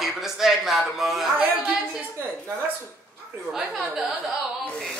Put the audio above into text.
Keep it a stack now, Damon. I am keeping it a stack. Now that's what I don't even remember. The other, oh, okay.